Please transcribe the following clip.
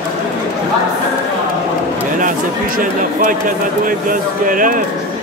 یه لحظه پیش انداخت، خواهی کرد و 2 امتیاز گرفت.